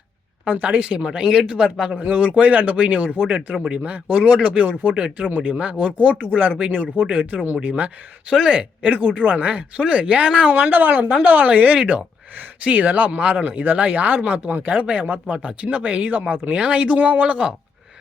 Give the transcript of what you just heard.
அவன் தடை செய்ய மாட்டான். இங்கே எடுத்து பார்க்கலாம். இங்கே ஒரு கோயிலாண்ட போய் நீ ஒரு ஃபோட்டோ எடுத்துட முடியுமா? ஒரு ரோட்டில் போய் ஒரு ஃபோட்டோ எடுத்துட முடியுமா? ஒரு கோர்ட்டுக்குள்ளார போய் நீ ஒரு ஃபோட்டோ எடுத்துட முடியுமா? சொல்லு, எடுக்க விட்டுருவானே சொல்லு. ஏன்னா அவன் வண்டவாளம் தண்டவாளம் ஏறிடும். இதெல்லாம் மாறணும். இதெல்லாம் யார் மாற்றுவான்? கிழப்பையன் மாற்ற மாட்டான், சின்ன பையன் நீ தான் மாற்றணும். ஏன்னா இது உன் உலகம்.